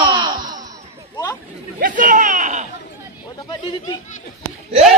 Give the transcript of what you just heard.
Wata fadhisitti.